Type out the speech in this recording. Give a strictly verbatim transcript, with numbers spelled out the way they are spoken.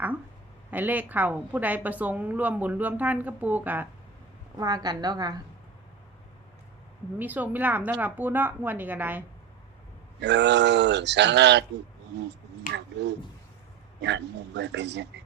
เอาให้เลขเข้าผู้ใดประสงค์ร่วมบุญร่วมท่านก็ปูกะ ว่ากันเนาะค่ะ มีโชคมีลาภเนาะค่ะปู่เนาะงวดนี้ก็ได้ เออ สาธุ ดู ญาติโยมไปเป็นยังไง